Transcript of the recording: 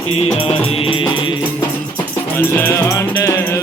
வல்ல ஆண்டவர்.